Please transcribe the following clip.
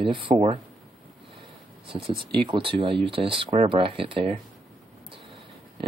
4. Since it's equal to, I used a square bracket there.